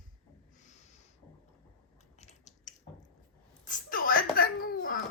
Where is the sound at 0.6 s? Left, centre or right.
Centre.